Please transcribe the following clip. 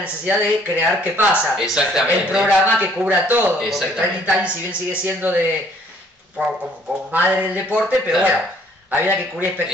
Necesidad de crear qué pasa. Exactamente. El programa que cubra todo. Porque Training Time, si bien sigue siendo como madre del deporte, pero bueno, había que cubrir.